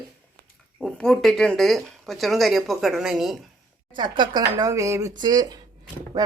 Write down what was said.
ഉപ്പ് ഇട്ടിട്ടുണ്ട്. പച്ചളും കരിയപ്പൊക്കെ ഇടണം. ഇനി ചക്കൊക്കെ നല്ലോണം വേവിച്ച്.